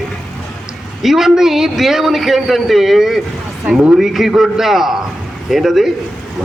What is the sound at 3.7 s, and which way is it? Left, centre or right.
Speech, centre.